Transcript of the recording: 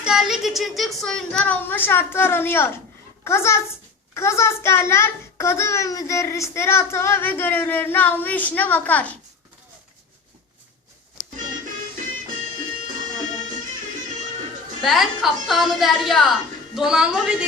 Askerlik için Türk soyundan olma şartı aranıyor. Kazaskerler kadı ve müderrisleri atama ve görevlerini alma işine bakar. Ben Kaptanı Derya, donanma ve